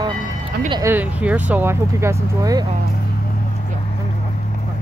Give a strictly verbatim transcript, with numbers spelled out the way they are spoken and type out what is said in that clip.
Um, I'm gonna edit it here, so I hope you guys enjoy. Um, yeah, I'm gonna.